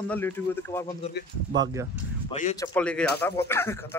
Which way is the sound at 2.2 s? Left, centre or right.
Left.